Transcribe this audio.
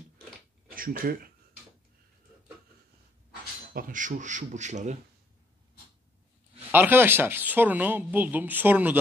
Çünkü bakın şu burçları. Arkadaşlar, sorunu buldum. Sorunu da